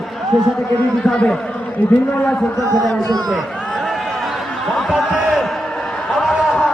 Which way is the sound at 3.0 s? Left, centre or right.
Right.